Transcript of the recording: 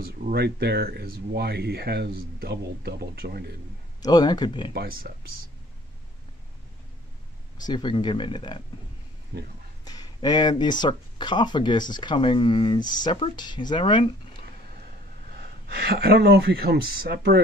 Right there is why he has double jointed. Oh, that could be. Biceps. See if we can get him into that. Yeah. And the sarcophagus is coming separate, is that right? I don't know if he comes separate.